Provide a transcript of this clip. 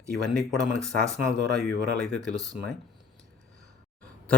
ఇవన్నీ కూడా మనకి శాసనాల ద్వారా ఈ వివరాలు అయితే తెలుస్తున్నాయి.